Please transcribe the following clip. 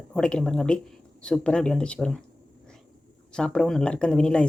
உடைக்கிறேன் பாருங்கள், அப்படி சூப்பராக அப்படி வந்துச்சு பாருங்கள். சாப்பிடவும் நல்லாயிருக்கு. அந்த வெனிலா.